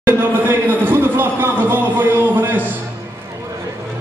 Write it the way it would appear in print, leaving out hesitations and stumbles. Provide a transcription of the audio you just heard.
Dat betekent dat de groene vlag kan gevallen voor Johan van Es.